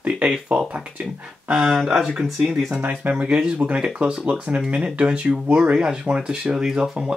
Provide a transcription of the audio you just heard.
The A4 packaging. And as you can see, these are nice memory gauges. We're going to get close-up looks in a minute, don't you worry. I just wanted to show these off and what